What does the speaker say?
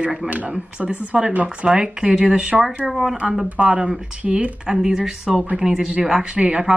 Recommend them. So this is what it looks like. So you do the shorter one on the bottom teeth, and these are so quick and easy to do. Actually, I probably